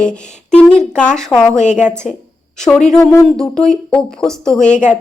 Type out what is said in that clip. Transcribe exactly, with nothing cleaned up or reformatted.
তিন্নির গা সওয়া হয়ে গেছে। শরীর ও মন দুটোই অভ্যস্ত হয়ে গেছে।